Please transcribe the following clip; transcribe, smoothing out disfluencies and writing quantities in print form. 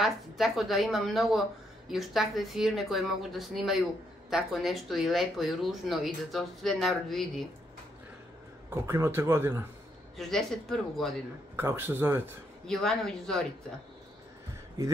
Tako da ima mnogo još takve firme koje mogu da snimaju tako nešto i lepo i ružno i da to sve narod vidi. Koliko imate godina? 61. godinu. Kako se zovete? Jovanović Zorica.